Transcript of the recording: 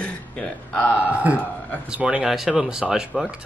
Yeah. This morning I actually have a massage booked.